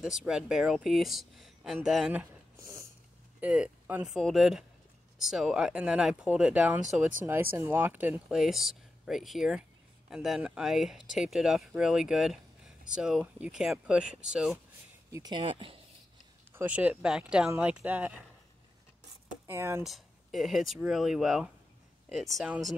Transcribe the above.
This red barrel piece, and then it unfolded, and then I pulled it down so it's nice and locked in place right here, and then I taped it up really good so you can't push it back down like that, and it hits really well. It sounds